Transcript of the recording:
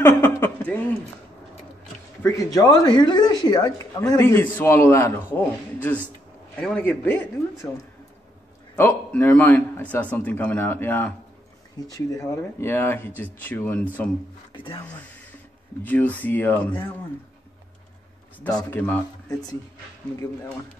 Dang. Freaking jaws are here. Look at that shit. I'm not going to get I think he swallowed that whole. It just. I didn't want to get bit, dude. So. Oh, never mind. I saw something coming out. Yeah. He chewed the hell out of it? Yeah, he just chewing some. Get that one. Juicy Get that one. Stuff came out. Let's see. I'm going to give him that one.